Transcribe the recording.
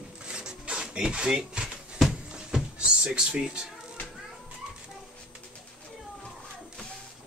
8 feet, 6 feet.